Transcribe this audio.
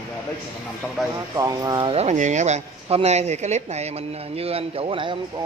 Đích nằm trong đây. Còn rất là nhiều nha các bạn. Hôm nay thì cái clip này mình như anh chủ hồi nãy ông.